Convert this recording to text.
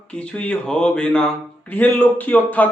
কিছুই হবে না। গৃহের লক্ষ্মী অর্থাৎ।